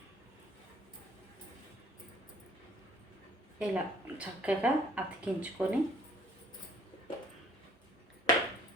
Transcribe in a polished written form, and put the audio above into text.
ఇలా చక్కగా అతికించుకొని.